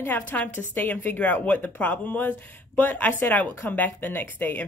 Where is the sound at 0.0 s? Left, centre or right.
Left.